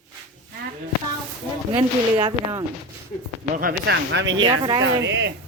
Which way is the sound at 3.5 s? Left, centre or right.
Right.